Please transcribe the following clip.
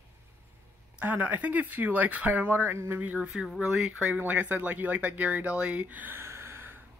I don't know. I think if you like Vitaminwater and maybe if you're really craving, like I said, like you like that Ghirardelli.